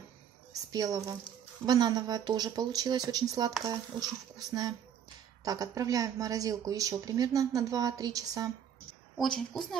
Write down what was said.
спелого. Банановая тоже получилась очень сладкая, очень вкусная. Так, отправляем в морозилку еще примерно на 2-3 часа. Очень вкусная.